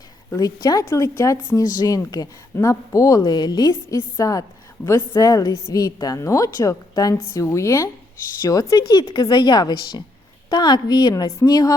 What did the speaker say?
Летять, летять сніжинки на поле, ліс і сад. Веселий свій таночок танцює. Що це, дітки, за явище? Так, вірно, сніговик.